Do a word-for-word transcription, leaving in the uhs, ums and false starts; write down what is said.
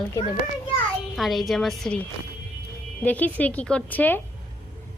কালকে দেবো। আর এই যে আমার শ্রী, দেখি শ্রী কি করছে।